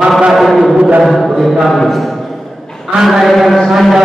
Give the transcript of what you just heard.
Maka itu mudah bagi kami. Andaikan saja.